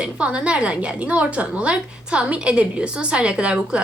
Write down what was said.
Falan da nereden geldiğini ortalama olarak tahmin edebiliyorsunuz. Her ne kadar bu